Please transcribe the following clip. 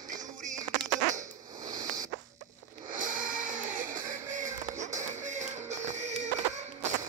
Beauty to the.